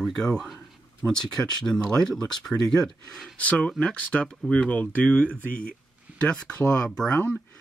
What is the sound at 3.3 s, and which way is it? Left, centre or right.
Speech, left.